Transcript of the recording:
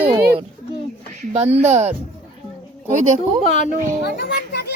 বান্দর, ওই দেখো। বানর।